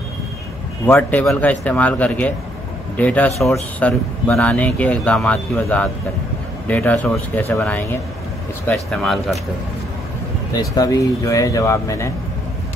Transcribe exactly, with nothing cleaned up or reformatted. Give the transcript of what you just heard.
Word table का इस्तेमाल करके data source sir बनाने के इक़दामात की वजाहत करें। डेटा सोर्स कैसे बनाएंगे इसका इस्तेमाल करते हुए, तो इसका भी जो है जवाब मैंने।